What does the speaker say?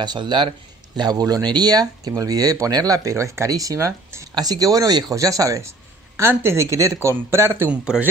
Soldar la bulonería, que me olvidé de ponerla, pero es carísima. Así que bueno, viejo, ya sabes, antes de querer comprarte un proyecto.